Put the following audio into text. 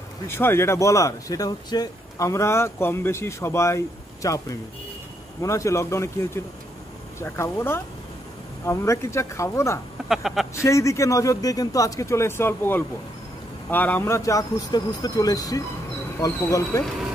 বিষয় যেটা বলার সেটা হচ্ছে, আমরা কম বেশি সবাই চা প্রেমী। মনে হচ্ছে লকডাউনে কি হয়েছিল, চা খাবো না, আমরা কি চা খাবো না, সেই দিকে নজর দিয়ে কিন্তু আজকে চলে এসেছে অল্প গল্প। আর আমরা চা খুঁজতে খুঁজতে চলে এসেছি অল্প গল্পে।